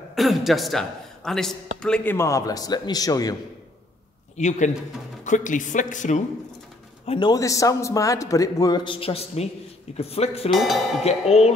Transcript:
Duster, and it's blinking marvellous. Let me show you. You can quickly flick through. I know this sounds mad, but it works, trust me. You can flick through, you get all